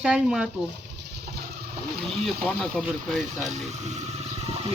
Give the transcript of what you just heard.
સાલમાં હતું? એ કોને ખબર કઈ સાલી હતી.